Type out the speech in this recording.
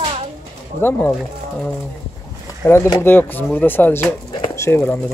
Buradan mı aldın? Ha. Herhalde burada yok kızım. Burada sadece şey var anladım.